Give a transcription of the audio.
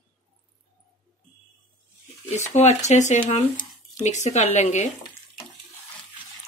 इसको अच्छे से हम मिक्स कर लेंगे।